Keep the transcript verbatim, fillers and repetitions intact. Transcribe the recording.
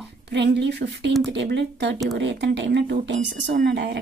ரெண்டுலேயும் fifteenth table thirty வரும். எத்தனை டைம்னா two times. So நான் டைரக்ட்.